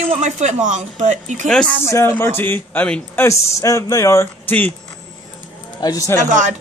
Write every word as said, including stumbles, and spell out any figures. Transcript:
You want my foot long, but you can't have my foot S M R T. I mean S M A R T. I just had a Oh God.